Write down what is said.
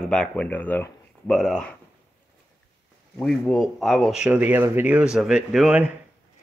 The back window though. But I will show the other videos of it doing.